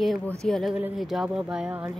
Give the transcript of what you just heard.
ये बहुत ही अलग अलग हिजाब अबाया।